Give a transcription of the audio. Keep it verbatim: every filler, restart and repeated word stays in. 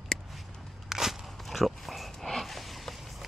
そう。